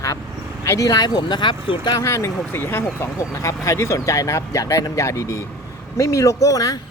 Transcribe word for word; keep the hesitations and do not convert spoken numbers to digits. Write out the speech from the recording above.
ครับ ไอ ดี ไลน์ผมนะครับ ศูนย์ เก้า ห้า หนึ่ง หก สี่ ห้า หก สอง หก นะครับ ใครที่สนใจนะครับ อยากได้น้ำยาดีๆ ไม่มีโลโก้นะ